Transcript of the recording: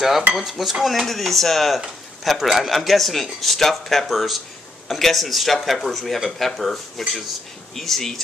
Up. What's going into these peppers? I'm guessing stuffed peppers. I'm guessing stuffed peppers. We have a pepper, which is easy.